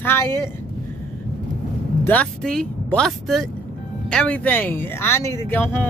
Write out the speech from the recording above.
Tired, dusty, busted, everything. I need to go home.